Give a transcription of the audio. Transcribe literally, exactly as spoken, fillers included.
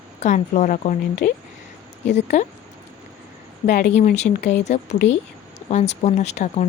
Cornflour ಹಾಕೊಂಡೀನಿ ರೀ. ಇದಕ್ಕೆ ಬ್ಯಾಡಗಿ ಮೆಣಸಿನ್ಕಾಯ್ದು ಪುಡಿ ಒಂದು ಸ್ಪೂನಷ್ಟು ಹಾಕೊಂಡು.